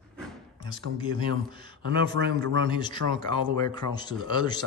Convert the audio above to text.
That's gonna give him enough room to run his trunk all the way across to the other side.